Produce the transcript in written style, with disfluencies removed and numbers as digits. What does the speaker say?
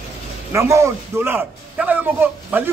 Na monde dollar. Tala yo moko.